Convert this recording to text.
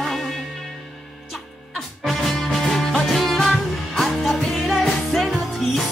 Faut-il attraper, c'est notre.